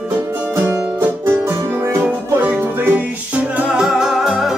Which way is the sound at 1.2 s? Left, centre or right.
Right.